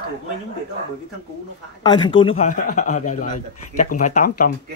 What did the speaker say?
Thuộc mình không biết đâu, bởi vì thằng cũ nó phá. À, thằng cu nó phải à, rồi, chắc cũng phải 800.